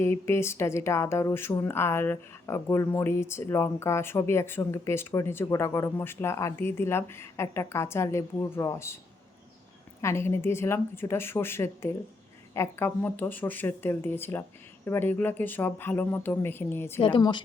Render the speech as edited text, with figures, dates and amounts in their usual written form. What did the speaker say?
এই পেস্টটা, যেটা আদা রসুন আর গোলমরিচ লঙ্কা সবই একসঙ্গে পেস্ট করে নিয়েছি, গোটা গরম মশলা, আর দিয়ে দিলাম একটা কাঁচা লেবুর রস। আর এখানে দিয়েছিলাম কিছুটা সর্ষের তেল, 1 কাপ মতো সর্ষের তেল দিয়েছিলাম। এবার এগুলোকে সব ভালো মতো মেখে নিয়েছিলাম যাতে মশলা।